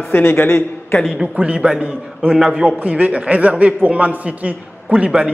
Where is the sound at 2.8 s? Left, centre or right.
Right.